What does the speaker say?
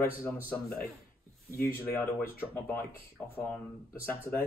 Race is on the Sunday. Usually I'd always drop my bike off on the Saturday.